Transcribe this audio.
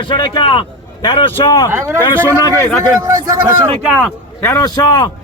1300 টাকা, 1300, 1300 নাগে রাখেন, 1300 টাকা, 1300।